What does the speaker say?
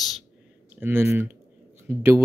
And then do.